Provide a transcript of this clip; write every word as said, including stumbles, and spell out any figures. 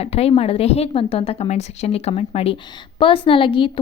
Try ಮಾಡಿದ್ರೆ ಹೇಗೆ ಬಂತು ಅಂತ ಕಮೆಂಟ್ ಸೆಕ್ಷನ್ಲಿ ಕಮೆಂಟ್ ಮಾಡಿ. ಪರ್ಸ್ನಲಾಗಿ.